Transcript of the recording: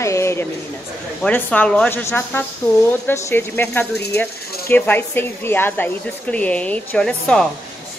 Aérea, meninas. Olha só, a loja já tá toda cheia de mercadoria que vai ser enviada aí dos clientes, olha só.